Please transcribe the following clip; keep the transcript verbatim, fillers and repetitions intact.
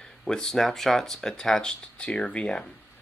with snapshots attached to your V M.